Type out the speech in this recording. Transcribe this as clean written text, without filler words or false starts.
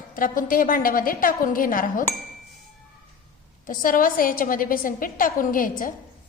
तर आपण ते हे भांड्यामध्ये टाकून घेणार आहोत. तर सर्व असं याच्यामध्ये बेसन पीठ टाकून घ्यायचं.